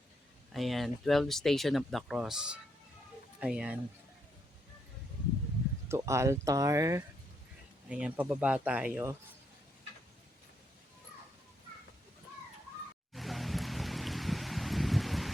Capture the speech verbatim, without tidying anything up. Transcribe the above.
Ayan, twelve Station of the Cross. Ayan. To altar. Ayan, pababa tayo.